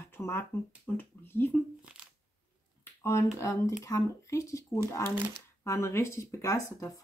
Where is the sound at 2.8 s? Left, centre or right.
Left.